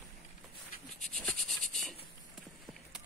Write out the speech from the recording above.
(no speech)